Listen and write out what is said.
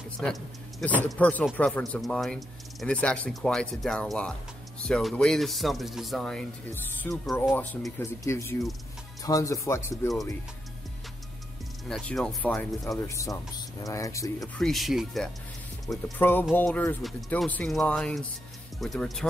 It's not, this is a personal preference of mine, and this actually quiets it down a lot. So the way this sump is designed is super awesome because it gives you tons of flexibility that you don't find with other sumps. And I actually appreciate that. With the probe holders, with the dosing lines, with the return.